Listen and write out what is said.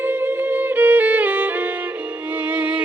(no speech)